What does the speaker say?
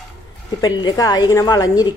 തിപ്പല്ലിയുടെ കായ ഇങ്ങനെ വളഞ്ഞിരിക്കും.